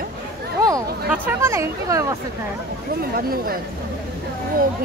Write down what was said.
어, 나 최근에 인기가요 봤을 때. 그러면 맞는 거야. 그거.